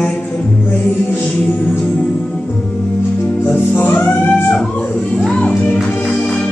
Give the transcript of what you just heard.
I could praise you 1,000 ways.